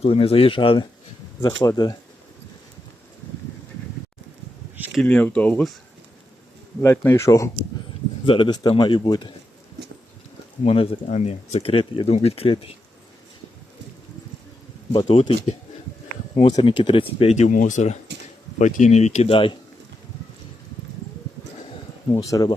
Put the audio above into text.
Коли ми заїжджали, заходили. Шкільний автобус. Ледь знайшов. Зараз десь там має бути. У мене а ні, закритий, я думав, відкритий. Батути є. Мусорники 35 дів мусора. Потім не викидай. Мусора.